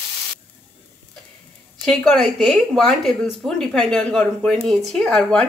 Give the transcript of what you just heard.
সেই কড়াইতে 1 table spoon refined oil গরম করে নিয়েছি আর 1